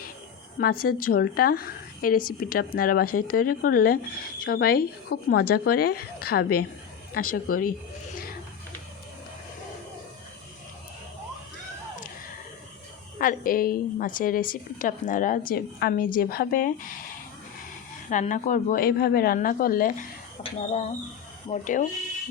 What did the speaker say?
মাছের ঝোলটা, এই রেসিপিটা আপনারা বাসায় তৈরি করলে সবাই খুব মজা করে খাবে আশা করি। আর এই মাছের রেসিপিটা আপনারা আমি যেভাবে রান্না করব এইভাবে রান্না করলে আপনারা মোটেও।